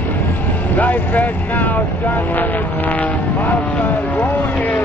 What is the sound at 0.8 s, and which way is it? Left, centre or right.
Vehicle, left.